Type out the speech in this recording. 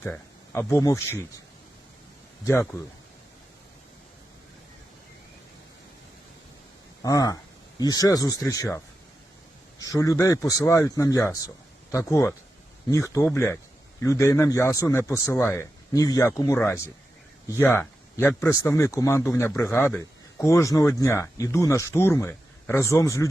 Або мовчіть. Дякую. А, і ще зустрічав, що людей посилають на м'ясо. Так от, ніхто, блядь, людей на м'ясо не посилає, ні в якому разі. Я, як представник командування бригади, кожного дня іду на штурми разом з людьми.